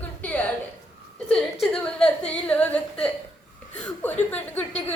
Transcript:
കുട്ടിയാണ്. സുരക്ഷിതമല്ലാത്ത ഈ ലോകത്ത് ഒരു പെൺകുട്ടി.